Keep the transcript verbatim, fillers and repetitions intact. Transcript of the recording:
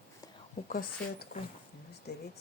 У касетку. Ось дивіться.